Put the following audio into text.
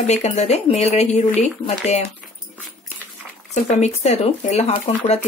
ಬೇಕಂದ್ರೆ ಮೇಲ್ಗಡೆ ಈರುಳ್ಳಿ ಮತ್ತೆ ಸ್ವಲ್ಪ ಮಿಕ್ಸರು ಎಲ್ಲ ಹಾಕೊಂಡು ಕೂಡ.